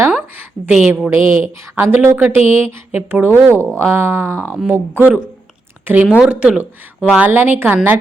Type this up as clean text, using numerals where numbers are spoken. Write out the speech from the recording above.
దేవుడే. అందులో ఒకటి ఇప్పుడు ముగ్గురు త్రిమూర్తులు వాళ్ళని కన్న.